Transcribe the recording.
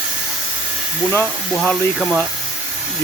Buna buharlı yıkama.